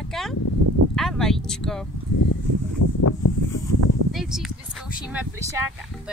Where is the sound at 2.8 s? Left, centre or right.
Left.